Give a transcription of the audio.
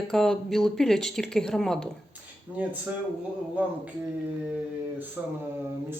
Яка Білопілля чи тільки громаду? Ні, це уламки саме.